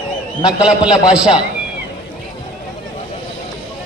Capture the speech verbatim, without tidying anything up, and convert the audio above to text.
నక్కలపల్లె భాష.